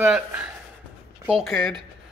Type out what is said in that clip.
That bulkhead.